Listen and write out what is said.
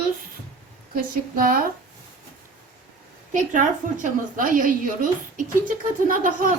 Kaşıkla tekrar fırçamızla yayıyoruz. İkinci katına daha